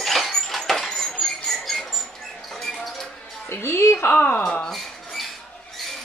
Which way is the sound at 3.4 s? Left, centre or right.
Left.